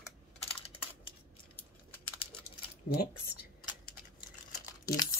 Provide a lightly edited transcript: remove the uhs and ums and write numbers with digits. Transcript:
Next is